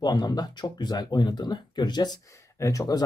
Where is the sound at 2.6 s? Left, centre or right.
Left.